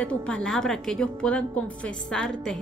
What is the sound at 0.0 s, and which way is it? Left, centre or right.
Speech, centre.